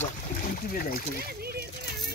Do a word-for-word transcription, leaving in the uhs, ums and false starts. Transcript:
ইউটিউবে যাই।